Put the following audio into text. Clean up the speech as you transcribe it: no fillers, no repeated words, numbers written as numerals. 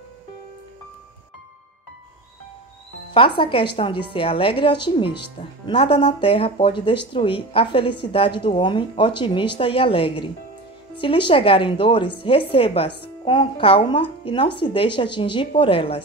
Faça questão de ser alegre e otimista. Nada na terra pode destruir a felicidade do homem otimista e alegre. Se lhe chegarem dores, receba-as com calma e não se deixe atingir por elas.